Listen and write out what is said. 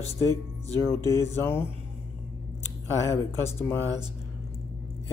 Stick, zero dead zone. I have it customized.